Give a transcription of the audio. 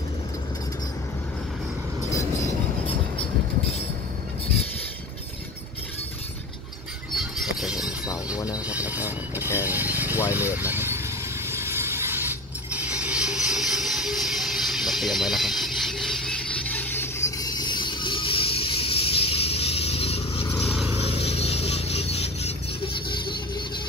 ก็จะเห็นเสารั้วนะครับ แล้วก็ตะแกรงไวเมดนะครับ เราเตรียมไว้แล้วครับ